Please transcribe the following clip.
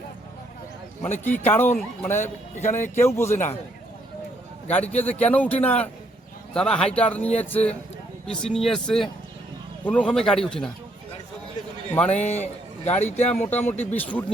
মানে কি কারণ, মানে এখানে কেউ বোঝে না গাড়িটা যে কেন উঠে না। তারা হাইটার নিয়ে এসছে, পিসি নিয়ে এসছে, কোনো রকমে গাড়ি উঠে না। মানে গাড়িটা মোটামুটি 20 ফুট।